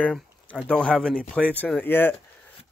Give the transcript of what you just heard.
I don't have any plates in it yet.